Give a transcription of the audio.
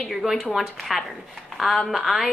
You're going to want a pattern. I